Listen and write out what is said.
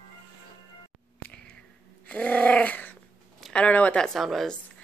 I don't know what that sound was.